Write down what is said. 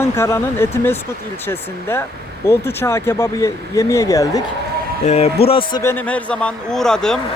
Ankara'nın Etimesgut ilçesinde Oltuçağı kebabı yemeye geldik. Burası benim her zaman uğradığım.